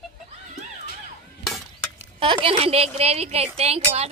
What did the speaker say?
ఓకేనండి, గ్రేవీకి అయితే ఇంక వాటర్.